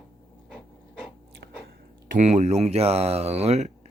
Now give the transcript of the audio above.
동물 농장을.